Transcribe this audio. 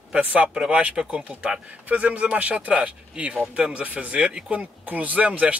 Passar para baixo para completar. Fazemos a marcha atrás e voltamos a fazer, e quando cruzamos esta